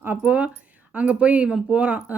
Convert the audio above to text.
அப்போது அங்கே போய் இவன் போகிறான்.